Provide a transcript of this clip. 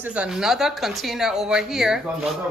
This is another container over here.